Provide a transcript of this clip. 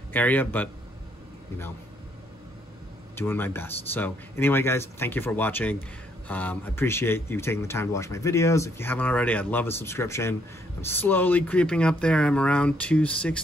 area, but, you know, doing my best. So anyway, guys, thank you for watching. I appreciate you taking the time to watch my videos. If you haven't already, I'd love a subscription. I'm slowly creeping up there. I'm around 260.